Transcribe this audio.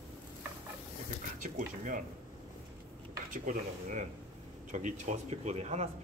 이렇게 같이 꽂으면, 같이 꽂아 놓으면은 저기 저 스피커거든요. 하나.